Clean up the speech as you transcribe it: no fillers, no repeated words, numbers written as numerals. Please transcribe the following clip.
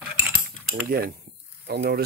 And again, I'll notice.